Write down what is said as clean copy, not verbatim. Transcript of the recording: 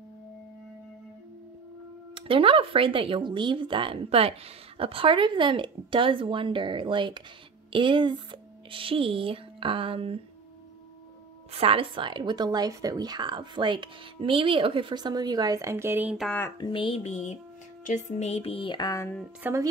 They're not afraid that you'll leave them, but a part of them does wonder, like, is she satisfied with the life that we have? Like, maybe, okay, for some of you guys, I'm getting that maybe, just maybe, some of you